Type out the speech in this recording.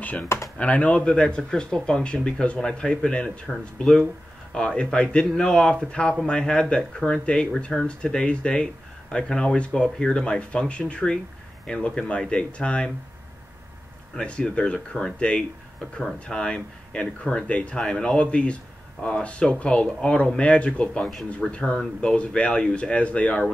And I know that that's a crystal function because when I type it in, it turns blue. If I didn't know off the top of my head that current date returns today's date, I can always go up here to my function tree and look in my date time. And I see that there's a current date, a current time, and a current date time. And all of these so-called automagical functions return those values as they are.